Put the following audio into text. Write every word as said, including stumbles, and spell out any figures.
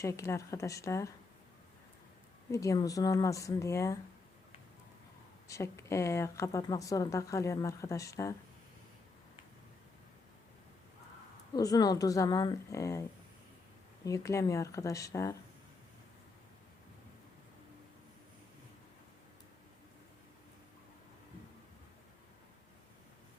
Şekil arkadaşlar. Videom uzun olmasın diye çek, e, kapatmak zorunda kalıyorum arkadaşlar. Uzun olduğu zaman e, yüklemiyor arkadaşlar.